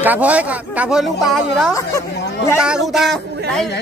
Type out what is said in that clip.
Cà phê, cà phê Luta gì đó. Luta, Luta.